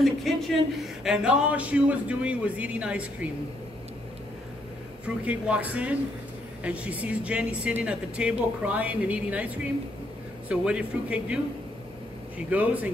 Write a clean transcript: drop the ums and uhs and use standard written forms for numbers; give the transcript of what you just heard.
The kitchen, and all she was doing was eating ice cream. Fruitcake walks in, and she sees Jenny sitting at the table crying and eating ice cream. So what did Fruitcake do? She goes and